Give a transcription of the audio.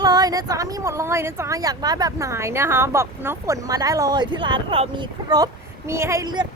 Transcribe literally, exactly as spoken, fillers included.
เลยนะจ๊ะมีหมดเลยนะจ๊ะอยากได้แบบไหนนะคะ บอกน้องฝนมาได้เลยที่ร้านเรามีครบ มีให้เลือก